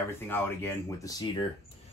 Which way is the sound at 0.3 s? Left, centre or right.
Centre.